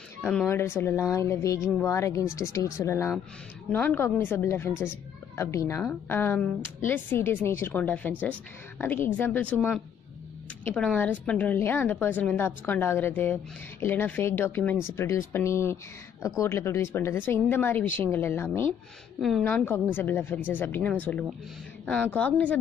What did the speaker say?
Murder சொல்லலாம், இல்லை வேகிங் வார் against state சொல்லலாம். நான் காக்னிசபிள் அஃபென்சஸ் அப்படின்னா less serious nature கொண்ட அஃபென்சஸ். அதுக்கு எக்ஸாம்பிள் சும்மா இப்போ நம்ம அரெஸ்ட் பண்ணுறோம் இல்லையா, அந்த பர்சன் வந்து அப்ஸ்காண்ட் ஆகுறது, இல்லைன்னா fake documents produce பண்ணி கோர்ட்டில் ப்ரொடியூஸ் பண்ணுறது. ஸோ இந்த மாதிரி விஷயங்கள் எல்லாமே நான் காக்னிசபிள் அஃபென்சஸ் அப்படின்னு நம்ம சொல்லுவோம். காக்னிசபிள்.